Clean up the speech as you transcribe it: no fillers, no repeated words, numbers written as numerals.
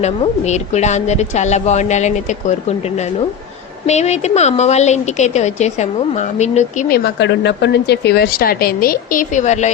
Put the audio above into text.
మీరు కూడా అందరూ చాలా బాగుండాలని అయితే కోరుకుంటున్నాను. మేమైతే మా అమ్మ వాళ్ళ ఇంటికి అయితే వచ్చేసాము. మా మిన్నుకి మేము అక్కడ ఉన్నప్పటి నుంచే ఫీవర్ స్టార్ట్ అయింది. ఈ ఫీవర్లో